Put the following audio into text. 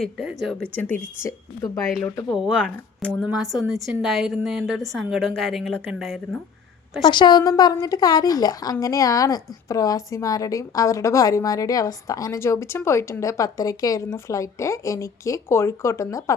ഇട്ട് ജോബിച്ചൻ തിരിച്ച് ദുബായിലോട്ട് പോവുകയാണ്. 3 മാസം ഒന്നിച്ചുണ്ടായിരുന്നതിന്റെ ഒരു സങ്കടവും കാര്യങ്ങളൊക്കെ ഉണ്ടായിരുന്നു. പക്ഷെ അതൊന്നും പറഞ്ഞിട്ട് കാര്യമില്ല, അങ്ങനെയാണ് പ്രവാസിമാരുടെയും അവരുടെ ഭാര്യമാരുടെയും അവസ്ഥ. അങ്ങനെ ജോബിച്ചൻ പോയിട്ടുണ്ട്. 10:30-ക്കായിരുന്നു ഫ്ലൈറ്റ്. എനിക്ക് കോഴിക്കോട്ടുനിന്ന്.